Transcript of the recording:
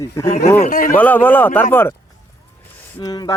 বলো বলো, তারপর।